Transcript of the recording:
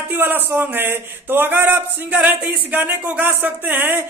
वाला सॉन्ग है। तो अगर आप सिंगर हैं तो इस गाने को गा सकते हैं।